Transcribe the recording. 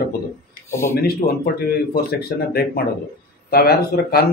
ಒಬ್ಬ minister 144 ಸೆಕ್ಷನ್ನ break ಮಾಡಿದ್ರು. ತಾವ್ಯಾರು ಸುರ ಕಾನೂನು.